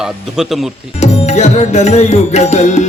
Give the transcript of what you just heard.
ಅದ್ಭುತ ಮೂರ್ತಿ. ಎರಡನೇ ಯುಗದಲ್ಲಿ.